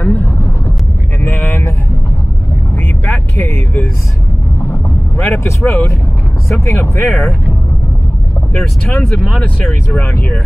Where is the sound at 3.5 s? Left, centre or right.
Left.